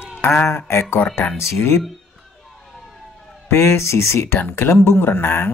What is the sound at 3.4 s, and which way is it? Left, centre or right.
Speech, left.